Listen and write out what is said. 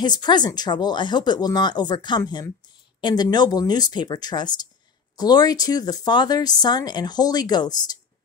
His present trouble, I hope it will not overcome him, and the noble newspaper trust. Glory to the Father, Son, and Holy Ghost.